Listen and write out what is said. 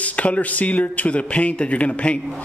Color sealer to the paint that you're gonna paint.